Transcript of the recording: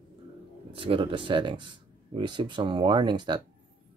Let's go to the settings. We received some warnings that